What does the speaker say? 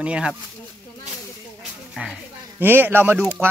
นี้นะครับ นี้เรามาดูความ